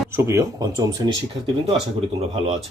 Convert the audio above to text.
সুপ্রিয় পঞ্চম শ্রেণীর শিক্ষার্থীবৃন্দ, আশা করি তোমরা ভালো আছো।